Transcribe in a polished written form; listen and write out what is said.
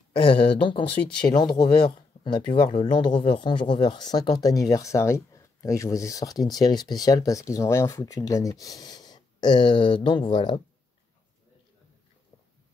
Donc ensuite, chez Land Rover, on a pu voir le Land Rover Range Rover 50 Anniversary. Oui, je vous ai sorti une série spéciale parce qu'ils ont rien foutu de l'année. Donc voilà.